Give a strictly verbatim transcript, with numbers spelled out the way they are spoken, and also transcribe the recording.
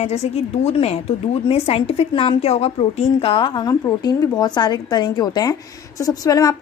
जैसे कि दूध में है तो दूध में साइंटिफिक नाम क्या होगा प्रोटीन का। अगर हम प्रोटीन भी बहुत सारे तरह के होते हैं, तो सबसे पहले मैं आपको।